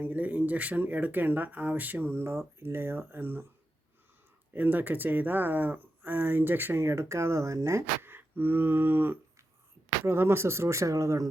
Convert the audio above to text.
Injection എടുക്കേണ്ട ആവശ്യമുണ്ടോ ഇല്ലയോ എന്ന്, എന്തൊക്കെ ചെയ്താൽ ഇഞ്ചക്ഷൻ എടുക്കാതെ തന്നെ പ്രഥമ ശുശ്രൂഷകൾ കൊണ്ട്.